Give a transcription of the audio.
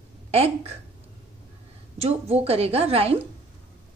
Egg जो वो करेगा राइम।